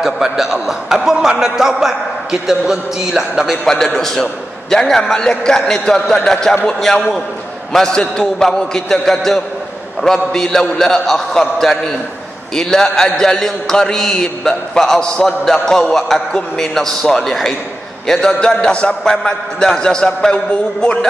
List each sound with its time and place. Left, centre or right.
0.0 s a sound: centre
1.4 s a man's voice: centre
3.6 s a man's voice: centre